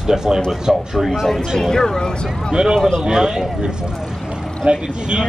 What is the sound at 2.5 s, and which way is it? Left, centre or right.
Speech, right.